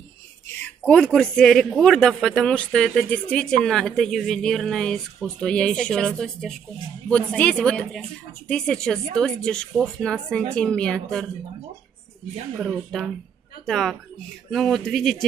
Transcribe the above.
Конкурсе рекордов, потому что это действительно, это ювелирное искусство. Я еще раз. 1100 стежков. Вот здесь вот 1100 стежков на сантиметр. Круто. Так, ну вот видите.